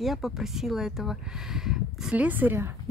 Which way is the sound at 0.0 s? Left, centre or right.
Centre.